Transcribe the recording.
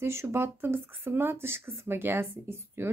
Şu battığımız kısımlar dış kısma gelsin istiyorum.